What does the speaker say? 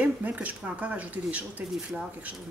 Même que je pourrais encore ajouter des choses, peut-être des fleurs, quelque chose.